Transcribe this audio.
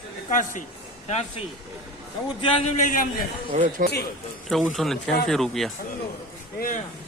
81, 86, 14 86 લઈ ગયા. હવે 1486 રૂપિયા.